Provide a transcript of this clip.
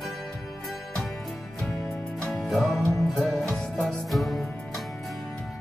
¿Dónde estás tú?